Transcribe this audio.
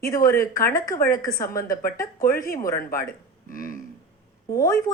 இது ஒரு கணக்கு வழக்கு சம்பந்தப்பட்ட கொள்கை முரண்பாடு. ஓய்வு.